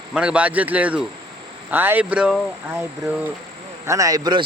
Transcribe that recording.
మనకు బాధ్యత లేదు. Hi bro, hi bro అని ఐబ్రో.